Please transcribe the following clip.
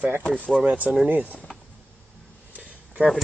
Factory floor mats underneath. Carpet.